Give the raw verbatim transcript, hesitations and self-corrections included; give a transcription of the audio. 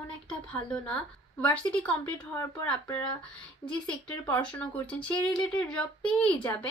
একটা ভালো না। ভার্সিটি কমপ্লিট হওয়ার পর আপনারা যে সেক্টরে পড়াশোনা করছেন সেই রিলেটেড জব পেয়েই যাবেন।